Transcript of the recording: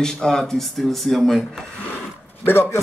Artist still same way. Big up.